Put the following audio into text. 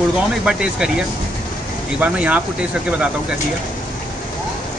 गुड़गांव में एक बार टेस्ट करिए। एक बार मैं यहाँ आपको टेस्ट करके बताता हूँ कैसी है।